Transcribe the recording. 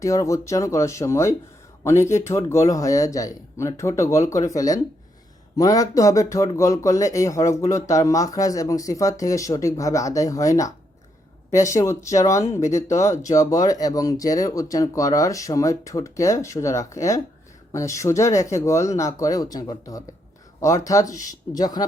হরফ উচ্চারণ করার সময় অনেকেই ঠোঁট গোল হয়ে যায়, মানে ঠোঁট গোল করে ফেলেন। মনে রাখতে হবে, ঠোঁট গোল করলে এই হরফগুলো তার মাখরাজ এবং সিফাত থেকে সঠিকভাবে আদায় হয় না। পেশের উচ্চারণ ব্যতীত জবর এবং জেরের উচ্চারণ করার সময় ঠোঁটকে সোজা রাখে, মানে সোজা রেখে গোল না করে উচ্চারণ করতে হবে। অর্থাৎ যখন